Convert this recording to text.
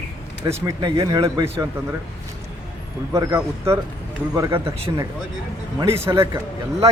Press ಮೀಟ್ನಾಗ ಏನು ಹೇಳಕ್ಕೆ ಬಯಸ್ತೀವಿ ಅಂತಂದರೆ, ಗುಲ್ಬರ್ಗ ಉತ್ತರ, ಗುಲ್ಬರ್ಗ ದಕ್ಷಿಣಾಗ ಮಣಿ ಸಲಕ ಎಲ್ಲ.